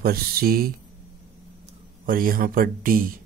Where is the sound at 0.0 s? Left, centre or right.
Right.